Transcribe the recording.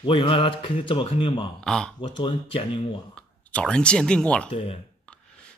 我因为他肯定这么肯定吧？啊，我找人鉴定过。找人鉴定过了。对。